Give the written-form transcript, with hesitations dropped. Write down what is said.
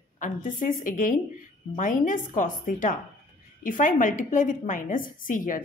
And this is again minus cos theta. If I multiply with minus, see here,